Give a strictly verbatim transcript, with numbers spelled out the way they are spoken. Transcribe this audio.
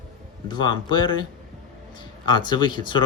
два ампери. А, це вихід.